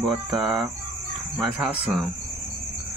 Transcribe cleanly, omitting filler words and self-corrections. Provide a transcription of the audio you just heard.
Botar mais ração.